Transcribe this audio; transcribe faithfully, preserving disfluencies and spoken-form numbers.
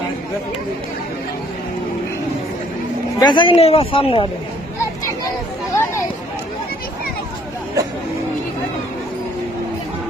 বেচা কিনে এবার সামনে হবে।